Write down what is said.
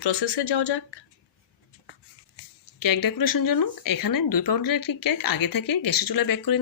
প্রসেসে যাওয়া যাক। কেক ডেকোরেশনের জন্য এখানে 2 পাউন্ডের একটি কেক আগে থেকে গ্যাসের চুলায় বেক করে।